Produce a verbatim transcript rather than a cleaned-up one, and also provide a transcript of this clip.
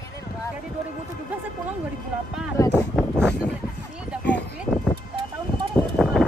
Dari dua ribu tujuh belas saya pulang dua ribu delapan. Terus balik ke sini udah COVID. Eh, tahun kemarin baru pulang.